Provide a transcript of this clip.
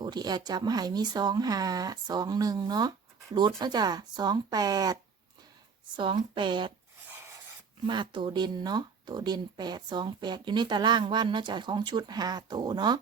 ตัวที่แอดจับมาให้มี25 21เนาะหลุดเนาะจ้ะ28 28มาตัวเด่นเนาะตัวเด่น8 28อยู่ในตารางวันเนาะจ้ะของชุด5ตัวเนาะ